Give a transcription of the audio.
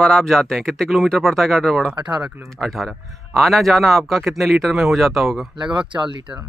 और आप जाते हैं, कितने किलोमीटर पड़ता है गाडरवाड़ा? 18 किलोमीटर। 18। आना जाना आपका कितने लीटर में हो जाता होगा? लगभग 4 लीटर में।